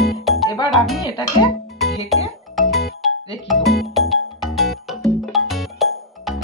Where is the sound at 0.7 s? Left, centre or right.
Centre.